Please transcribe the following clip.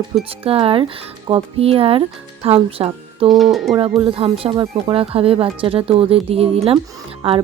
ফুচকা আর coffee আর Thums up. তো ওরা বললো থামস আপ আর পকোড়া খাবে বাচ্চারা, তো ওদের দিয়ে দিলাম। আর